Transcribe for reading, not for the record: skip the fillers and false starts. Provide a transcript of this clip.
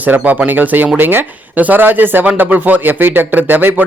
சிறப்பாக பணிகள் செய்ய முடியுங்க. இந்த ஸ்வராஜ் 744 FE tractor தேவைப்படும்.